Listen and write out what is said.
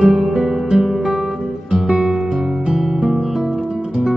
(no speech)